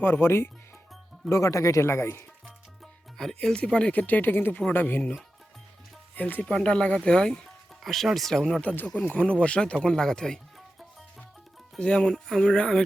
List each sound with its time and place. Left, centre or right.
0.0 s speech: left
1.3 s speech: left
2.8 s music: centre
3.6 s speech: left
4.0 s speech: left
6.1 s speech: left
6.5 s speech: centre
7.8 s speech: centre
9.0 s speech: left
9.7 s speech: centre
11.8 s speech: centre
12.1 s speech: centre
12.5 s speech: centre